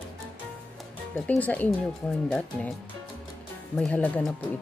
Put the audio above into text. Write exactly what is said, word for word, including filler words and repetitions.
Dating sa inyucoin dot net, may halaga na po ito.